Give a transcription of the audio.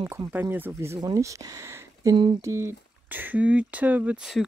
Kommt bei mir sowieso nicht in die Tüte bezüglich.